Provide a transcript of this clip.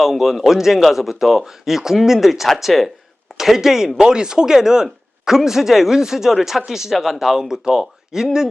건 언젠가서부터 이 국민들 자체 개개인 머릿속에는 금수저, 은수저를 찾기 시작한 다음부터 있는.